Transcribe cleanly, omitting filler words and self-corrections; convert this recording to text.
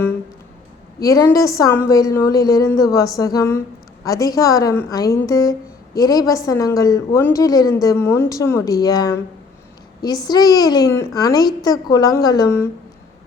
2 Samuel நூலிலிருந்து வாசகம், அதிகாரம் 5, இறைவசனங்கள் 1-3 முடிய. இஸ்ரயேலின் அனைத்து குலங்களும்.